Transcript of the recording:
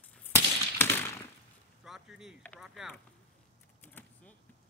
Drop your knees. Drop down.